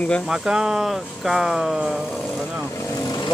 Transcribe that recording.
म्हाका हांगा.